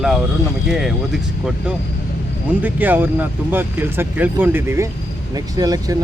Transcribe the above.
ಅವರು ನಮಗೆ ಒದಗಿಸಿಕೊಟ್ಟು ಮುಂದಕ್ಕೆ ಅವ್ರನ್ನ ತುಂಬ ಕೆಲಸ ಕೇಳ್ಕೊಂಡಿದ್ದೀವಿ. Next election.